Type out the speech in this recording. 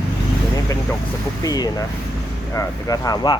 ตัวนี้เป็นจกสกูปปี้นะ แต่ก็ถามว่า